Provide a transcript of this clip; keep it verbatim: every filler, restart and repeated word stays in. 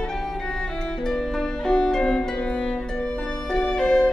(no speech)